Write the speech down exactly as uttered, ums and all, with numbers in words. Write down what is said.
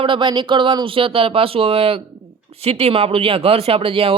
આપણે ભાઈ નીકળવાનું છે અત્યારે પાછું હવે સિટીમાં, આપણું જ્યાં ઘર છે, આપણે જ્યાં.